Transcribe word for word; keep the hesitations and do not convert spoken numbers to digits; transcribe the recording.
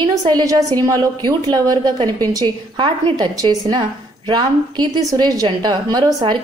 నేను శైలజ సినిమాలో cute lover గా కనిపించి హార్ట్ ని టచ్ చేసిన రామ్, కీర్తి సురేష్ జంట మరోసారి.